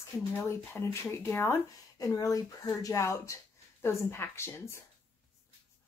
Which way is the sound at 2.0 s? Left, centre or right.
Left.